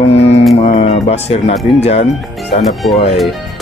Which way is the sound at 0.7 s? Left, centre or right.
Left.